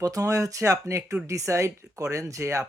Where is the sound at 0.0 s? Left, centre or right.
Right.